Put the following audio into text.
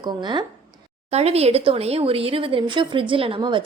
கழுவி எடுத்தோடனே ஒரு 20 நிமிஷம் ஃப்ரிட்ஜில் நம்ம.